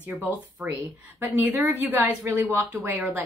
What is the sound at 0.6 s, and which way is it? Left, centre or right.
Speech, centre.